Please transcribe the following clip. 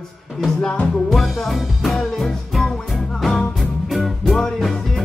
It's like, what the hell is going on? What is it?